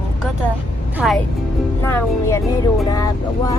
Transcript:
ก็จะถ่ายหน้าโรงเรียนให้ดูนะครับว่า